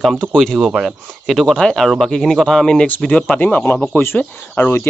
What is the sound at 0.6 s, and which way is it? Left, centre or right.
Speech, centre.